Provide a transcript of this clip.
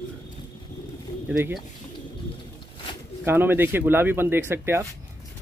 ये देखिए कानों में देखिए गुलाबीपन देख सकते हैं आप।